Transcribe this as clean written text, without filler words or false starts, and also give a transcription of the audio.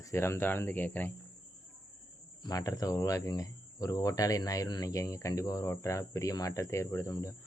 சிரம் தாழ்ந்து கேட்குறேன், மாற்றத்தை உருவாக்குங்க. ஒரு ஓட்டால் என்ன ஆயிரும்னு நினைக்காதீங்க. கண்டிப்பாக ஒரு ஓட்டால் பெரிய மாற்றத்தை ஏற்படுத்த முடியும்.